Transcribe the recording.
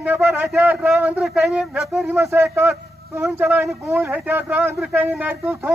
نٮ۪بر، ہتھیار درٛاو أنٛدرٕ کنہِ۔ مےٚ کٔر یِمن سۭتۍ کتھ، کٕہٕنۍ چلایہِ نہٕ گوٗلۍ، ہتھیار درٛاو أنٛدرٕ کنہِ، نرِ تُل تھوٚد۔